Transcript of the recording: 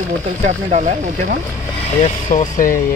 बोतल से आपने डाला है वो क्या था? ये सॉस है।